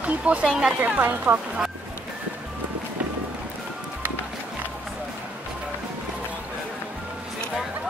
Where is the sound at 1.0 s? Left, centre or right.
Right.